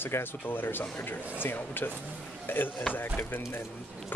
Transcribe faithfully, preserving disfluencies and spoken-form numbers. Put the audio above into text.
The guys with the letters on their jerseys, you know, to, as active and, and.